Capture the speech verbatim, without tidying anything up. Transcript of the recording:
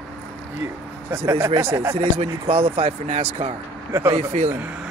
You. So today's race day. Today's when you qualify for NASCAR. No. How you feeling?